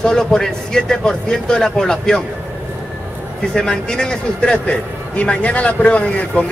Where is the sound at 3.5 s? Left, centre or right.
Centre.